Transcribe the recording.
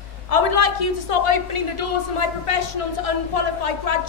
I would like you to stop opening the doors to my profession onto unqualified graduates.